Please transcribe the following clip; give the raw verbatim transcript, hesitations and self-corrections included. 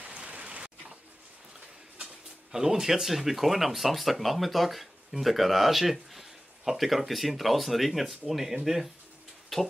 Hallo und herzlich willkommen am Samstagnachmittag in der Garage. Habt ihr gerade gesehen, draußen regnet es ohne Ende. Top.